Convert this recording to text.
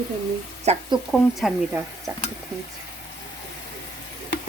이름이 짝두콩차입니다. 짝두콩차.